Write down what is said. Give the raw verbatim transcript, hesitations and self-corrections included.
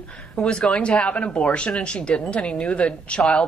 who was going to have an abortion, and she didn't, and he knew the child.